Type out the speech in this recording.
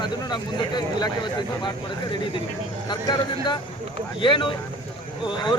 ಅದನ್ನು ನಾವು ಮುಂದಕ್ಕೆ ಇಲಾಖೆ ವತಿಯಿಂದ ಮಾಡ್ಕೊಡೋಕ್ಕೆ ರೆಡಿ ಇದ್ದೀವಿ. ಸರ್ಕಾರದಿಂದ ಏನು. ಅವರು.